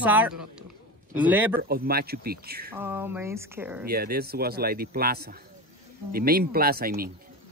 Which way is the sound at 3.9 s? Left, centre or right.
Right.